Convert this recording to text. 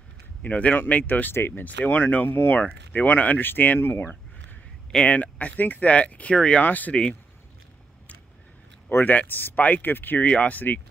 You know, they don't make those statements. They want to know more. They want to understand more. And I think that curiosity, or that spike of curiosity,